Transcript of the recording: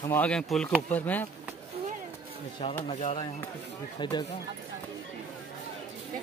हम आ गए पुल के ऊपर में। ये सारा नज़ारा यहाँ से दिखाई देगा।